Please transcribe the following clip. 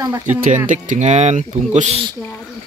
Identik dengan bungkus.